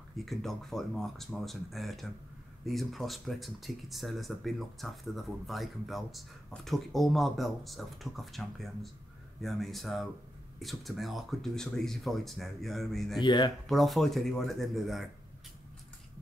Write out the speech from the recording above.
You can dogfight with Marcus Morris and hurt him. These are prospects and ticket sellers. They've been looked after. They've won vacant belts. I've took all my belts. I've took off champions. You know what I mean? So it's up to me. I could do some easy fights now. You know what I mean? Then. Yeah. But I'll fight anyone at the end of the day.